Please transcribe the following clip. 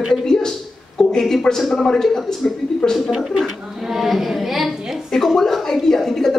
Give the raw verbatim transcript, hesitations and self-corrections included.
Ideas. Kung eighty percent na ma-reject, at least may twenty percent na natira. Amen. Yes. Eh kung wala kang idea, hindi ka